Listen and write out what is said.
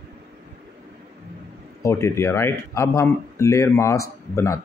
OTT, right. अब हम layer mask बनाते।